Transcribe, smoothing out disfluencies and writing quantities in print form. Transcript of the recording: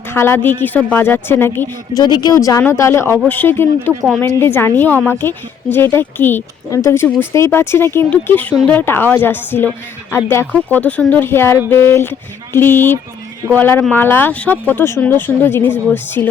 থালা দিয়ে কী সব বাজাচ্ছে নাকি। যদি কেউ জানো তাহলে অবশ্যই কিন্তু কমেন্টে জানিও আমাকে যে এটা কী। আমি তো কিছু বুঝতেই পারছি না, কিন্তু কি সুন্দর একটা আওয়াজ আসছিল। আর দেখো কত সুন্দর hair belt, clip, গলার মালা, সব কত সুন্দর সুন্দর জিনিস বসছিল।